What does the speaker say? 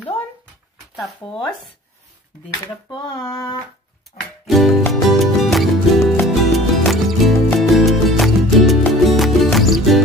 Doon. Tapos, dito na po. Okay.